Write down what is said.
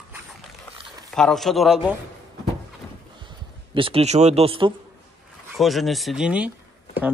Парокча дорад бо бесключевой доступ, кожаный сиденье.